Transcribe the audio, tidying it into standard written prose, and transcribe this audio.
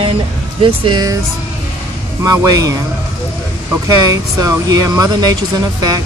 And this is my weigh-in. Okay, so yeah, Mother Nature's in effect.